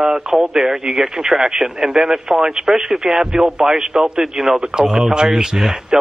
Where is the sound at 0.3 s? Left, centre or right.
Right.